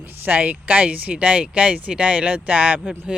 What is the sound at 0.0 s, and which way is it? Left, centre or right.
Speech, right.